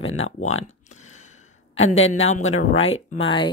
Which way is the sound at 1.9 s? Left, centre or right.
Left.